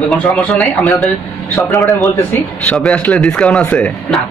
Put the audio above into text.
কোনো সমস্যা নাই। আমাদের শপ নাম্বারটা আমি বলতেছি। শপে আসলে ডিসকাউন্ট আছে? না।